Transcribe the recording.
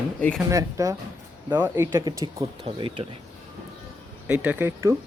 এইখানে একটা দেওয়া, এইটাকে ঠিক করতে হবে, এইটাকে একটু।